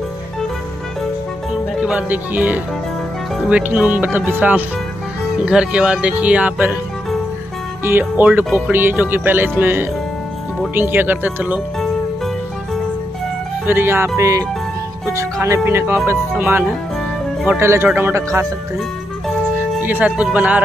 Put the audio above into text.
उसके बाद देखिए वेटिंग रूम, मतलब विश्राम घर के बाद देखिए यहाँ पर ये ओल्ड पोखरी है, जो कि पहले इसमें बोटिंग किया करते थे लोग। फिर यहाँ पे कुछ खाने पीने का वहाँ पे सामान है, होटल है छोटा मोटा, खा सकते हैं। ये शायद कुछ बना रहा।